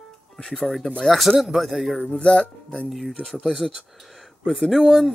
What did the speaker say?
Which you've already done by accident, but you gotta remove that. Then you just replace it with the new one.